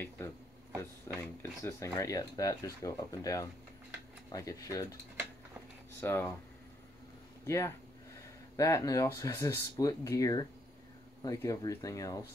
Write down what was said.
Make this thing, it's this thing, right? Yeah, that just go up and down like it should. So, yeah. That, and it also has a split gear, like everything else.